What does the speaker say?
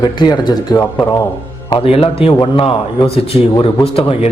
வெற்றி அடைஞ்சதுக்கு அப்புறம் அது எல்லாத்தையும் ஒன்றா யோசிச்சு ஒரு புஸ்தகம்.